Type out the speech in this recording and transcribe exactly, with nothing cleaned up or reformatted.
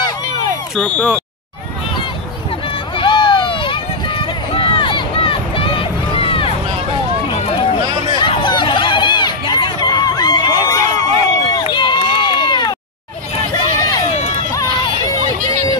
Tripped up.